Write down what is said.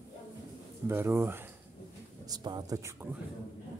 Beru zpátečku.